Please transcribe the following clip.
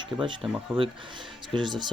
Бачите, маховик, скоріш за все,